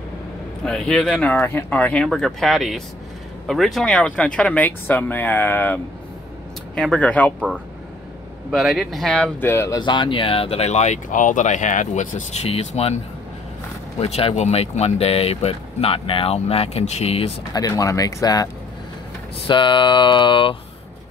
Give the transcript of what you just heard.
All right, here then are our hamburger patties. Originally, I was going to try to make some hamburger helper, but I didn't have the lasagna that I like. All that I had was this cheese one, which I will make one day, but not now. Mac and cheese. I didn't want to make that. So